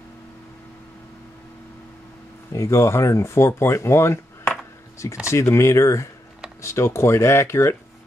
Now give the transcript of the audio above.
There you go, 104.1. As you can see, the meter is still quite accurate.